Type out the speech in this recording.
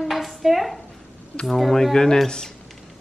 Mister. Oh my goodness.